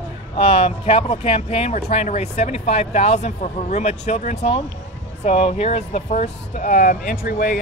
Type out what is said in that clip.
Capital campaign, we're trying to raise $75,000 for Huruma Children's Home. So here is the first entryway.